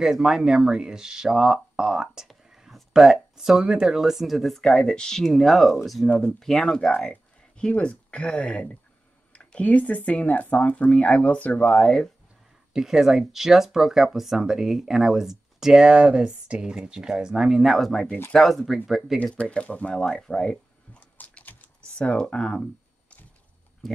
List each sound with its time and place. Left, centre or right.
0.0 s speech: centre
12.7 s speech: centre
19.5 s speech: left
19.9 s speech: centre
21.0 s typing: left
21.9 s speech: centre